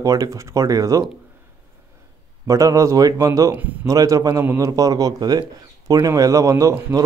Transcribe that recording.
Quality first quality ಇರೋದು. Button rose white ಬಂದು 150 ರೂಪಾಯಿಂದ 300 ರೂಪಾಯಿವರೆಗೂ ಹೋಗ್ತದೆ. ಪೂರ್ಣಿಮಾ ಎಲ್ಲ ಬಂದು 100.